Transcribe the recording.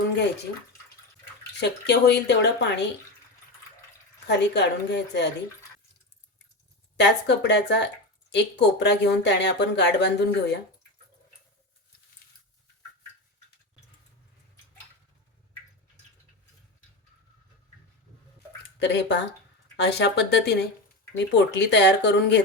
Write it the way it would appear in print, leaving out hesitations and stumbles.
घ्यायची. शक्य होईल तेवढं पाणी खाली काढून घ्यायचं आहे आधी. त्याच कपड्याचा एक कोपरा घेऊन त्याने आपण गाठ बांधून घेऊया. तर हे पहा, अशा पद्धतीने मी पोटली तयार करून घेत.